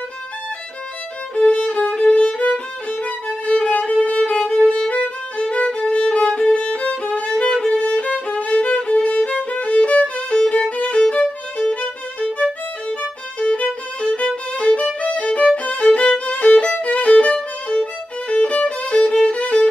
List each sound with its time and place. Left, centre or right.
1.3 s violin: left
1.7 s music: left
2.3 s violin: left
9.5 s music: left
11.0 s violin: left
13.5 s violin: left
19.2 s music: left